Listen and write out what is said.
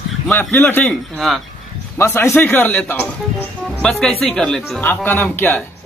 मैं पिलटिंग हाँ बस ऐसे ही कर लेता हूँ। बस कैसे ही कर लेते हो? आपका नाम क्या है?